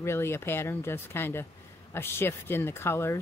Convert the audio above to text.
Really a pattern, just kind of a shift in the colors.